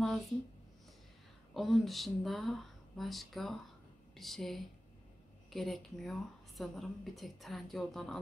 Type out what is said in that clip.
Lazım. Onun dışında başka bir şey gerekmiyor sanırım. Bir tek Trendyol'dan.